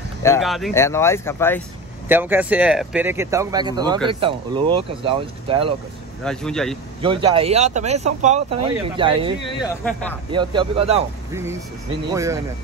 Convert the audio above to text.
Obrigado, hein? É nóis, capaz. Temos que ser Perequetão, como é que é teu nome, Perequetão? Lucas, da onde que tu é, Lucas? Da Jundiaí. Jundiaí, ó, também é São Paulo também. Olha, Jundiaí. Tá aí, ó. E o teu bigodão? Vinícius. Vinícius. Goiânia.